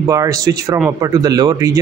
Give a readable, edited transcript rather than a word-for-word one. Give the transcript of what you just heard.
Bar switch from upper to the lower region.